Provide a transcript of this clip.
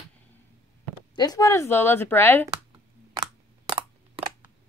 This one is Lola's bread.